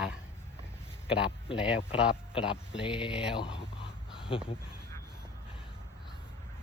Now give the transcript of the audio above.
กลับแล้วครับ กลับแล้ว